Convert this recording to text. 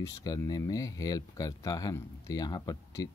करने में हेल्प करता है। तो यहाँ पर।